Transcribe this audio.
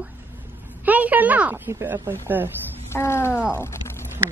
Hey, turn off. Keep it up like this. Oh.